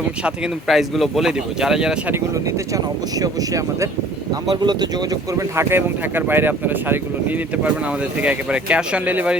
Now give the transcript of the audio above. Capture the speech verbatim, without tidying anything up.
এবং সাথে কিন্তু প্রাইসগুলো বলে দিব। যারা যারা শাড়িগুলো নিতে চান, অবশ্যই অবশ্যই আমাদের নাম্বারগুলোতে যোগাযোগ করবেন। ঢাকা এবং ঢাকার বাইরে আপনারা শাড়িগুলো নিয়ে নিতে পারবেন আমাদের থেকে একেবারে cash on delivery.